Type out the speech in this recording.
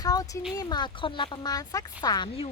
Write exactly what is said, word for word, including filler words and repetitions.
เข้าที่นี่มาคนละประมาณสัก สาม ยู